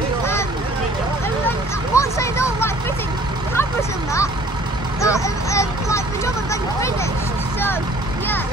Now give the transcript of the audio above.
And then once they don't like fitting cameras and that, like the job and then finished. So yeah.